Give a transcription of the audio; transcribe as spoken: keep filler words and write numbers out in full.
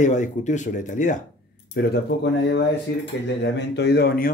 Va a discutir su letalidad, pero tampoco nadie va a decir que el elemento idóneo.